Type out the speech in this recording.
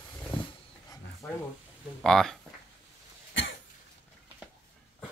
ไป